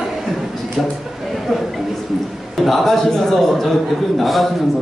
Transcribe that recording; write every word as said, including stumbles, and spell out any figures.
진짜? 알겠습니다. 나가시면서 저희 대표님 나가시면서.